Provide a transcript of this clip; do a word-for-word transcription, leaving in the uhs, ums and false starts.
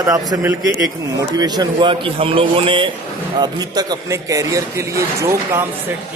आपसे मिलके एक मोटिवेशन हुआ कि हम लोगों ने अभी तक अपने कैरियर के लिए जो काम सेट।